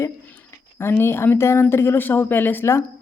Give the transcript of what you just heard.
आणि आम्ही त्यानंतर गेलो शाहू पॅलेसला.